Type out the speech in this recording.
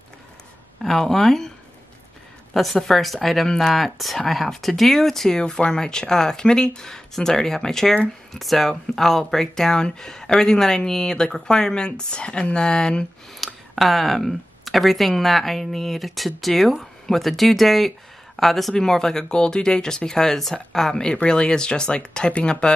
Outline. That's the first item that I have to do to form my committee, since I already have my chair. So I'll break down everything that I need, like requirements, and then everything that I need to do with the due date. This will be more of like a goal due date, just because it really is just like typing up